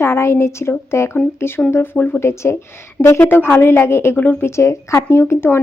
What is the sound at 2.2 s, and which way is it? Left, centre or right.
Speech, left.